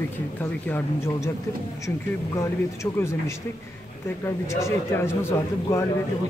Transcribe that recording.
Tabii ki yardımcı olacaktır. Çünkü bu galibiyeti çok özlemiştik. Tekrar bir çıkışa ihtiyacımız vardı. Bu galibiyetle bu